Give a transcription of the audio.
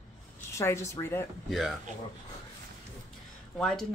Should I just read it? Yeah. Why didn't